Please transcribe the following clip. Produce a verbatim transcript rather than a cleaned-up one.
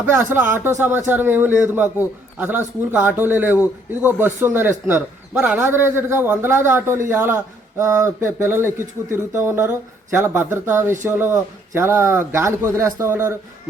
అబ్బాయి అసలు ఆటో సమాచారం ఏమీ లేదు మాకు, అసలు ఆ స్కూల్కి ఆటోలే లేవు, ఇదిగో బస్సు ఉందని ఇస్తున్నారు. మరి అనాథరైజ్డ్గా వందలాది ఆటోలు ఇవాళ పిల్లల్ని ఎక్కించుకు తిరుగుతూ ఉన్నారు. చాలా భద్రతా విషయంలో చాలా గాలికి వదిలేస్తూ ఉన్నారు.